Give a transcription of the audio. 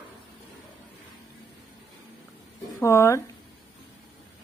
4.